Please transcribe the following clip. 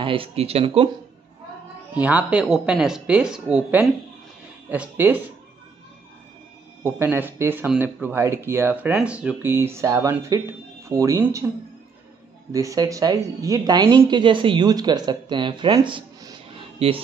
है इस किचन को। यहाँ पे open space हमने प्रोवाइड किया फ्रेंड्स, जो कि 7 feet 4 inch this side size. ये डाइनिंग के जैसे यूज कर सकते हैं फ्रेंड्स। ये।